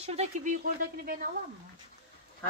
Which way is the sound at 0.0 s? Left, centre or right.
Right.